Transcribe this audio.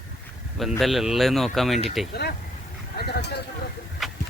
എന്തെല്ലാം ഉള്ളതെന്ന് നോക്കാൻ വേണ്ടിയിട്ടേ.